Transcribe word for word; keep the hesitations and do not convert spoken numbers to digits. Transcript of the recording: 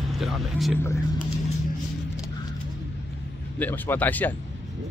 Ito na kami, siyempre. Hindi, mas mataas yan.